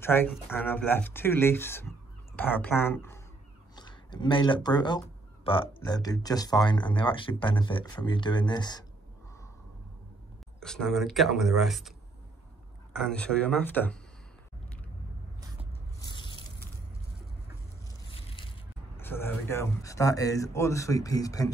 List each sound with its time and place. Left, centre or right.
0.0 s speech: centre
3.7 s a sound: centre
5.7 s speech: centre
10.6 s speech: centre
12.9 s speech: centre
16.0 s biting: centre
18.0 s a sound: centre
18.9 s speech: centre